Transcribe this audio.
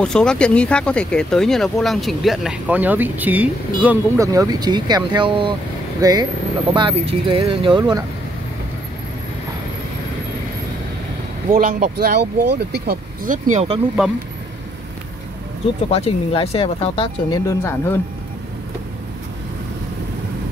Một số các tiện nghi khác có thể kể tới như là vô lăng chỉnh điện này, có nhớ vị trí, gương cũng được nhớ vị trí kèm theo ghế, là có 3 vị trí ghế nhớ luôn ạ. Vô lăng bọc da ốp gỗ được tích hợp rất nhiều các nút bấm, giúp cho quá trình mình lái xe và thao tác trở nên đơn giản hơn.